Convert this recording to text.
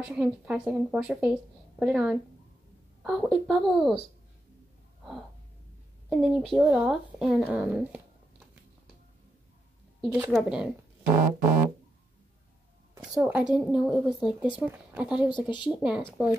Wash your hands for 5 seconds, wash your face, put it on. Oh, it bubbles! Oh. And then you peel it off and you just rub it in. So I didn't know it was like this one. I thought it was like a sheet mask, but like